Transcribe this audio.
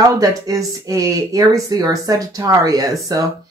Dat is a Aries, Leo, or Sagittarius.